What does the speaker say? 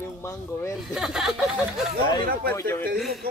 Un mango verde. No, mira, pues te digo.